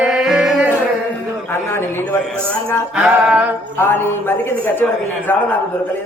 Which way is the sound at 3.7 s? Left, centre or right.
Left.